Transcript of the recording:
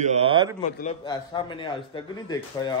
यार मतलब ऐसा मैंने आज तक नहीं देखा यार।